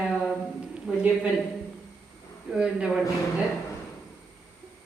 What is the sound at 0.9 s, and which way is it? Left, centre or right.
Speech, centre.